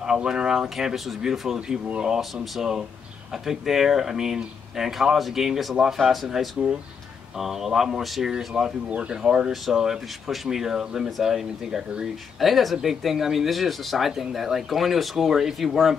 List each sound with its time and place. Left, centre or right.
0.0 s speech: centre
3.4 s speech: centre